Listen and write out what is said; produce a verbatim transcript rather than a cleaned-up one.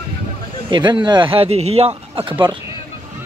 إذن هذه هي أكبر.